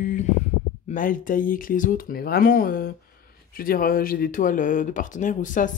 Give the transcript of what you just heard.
mal taillé que les autres, mais vraiment, je veux dire, j'ai des toiles de partenaires où ça,